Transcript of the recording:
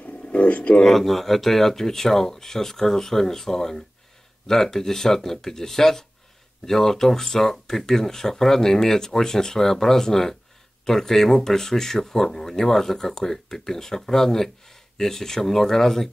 Что? Ладно, это я отвечал, сейчас скажу своими словами. Да, 50 на 50. Дело в том, что пепин шафранный имеет очень своеобразную, только ему присущую форму. Неважно, какой пепин шафранный, есть еще много разных.